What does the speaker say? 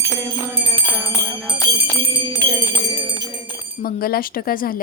मन कामना पूर्ती जय देव जय. मंगलाष्टका झाल्या.